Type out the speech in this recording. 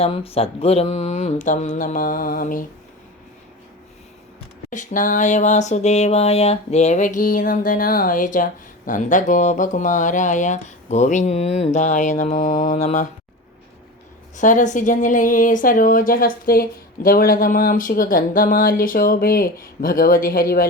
സദ്ഗുരും തം നമാമി. കൃഷ്ണായ വാസുദേവായ ദേവകീനന്ദനായ ച നന്ദഗോപകുമാരായ ഗോവിന്ദായ നമോ നമഃ. സരസിജനിലയേ സരോജഹസ്തേ ധവളതമാംശുകഗന്ധമാല്യശോഭേ ഭഗവതി.